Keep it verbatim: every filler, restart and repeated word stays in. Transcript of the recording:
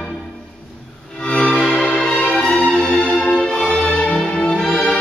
(no speech)